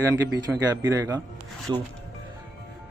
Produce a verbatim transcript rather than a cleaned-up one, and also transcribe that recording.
इनके बीच में गैप भी रहेगा। तो।